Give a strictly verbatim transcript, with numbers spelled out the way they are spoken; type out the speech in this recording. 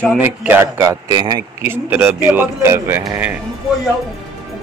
में क्या कहते हैं, किस तरह विरोध कर रहे हैं। उनको यह।